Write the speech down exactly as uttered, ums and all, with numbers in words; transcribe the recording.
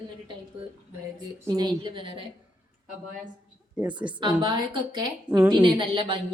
ഒരു type bag. പിന്നെ അതില് വേറെ യെസ് യെസ് അബായക്കൊക്കെ ഇട്ടിനെ നല്ല ഭംഗി.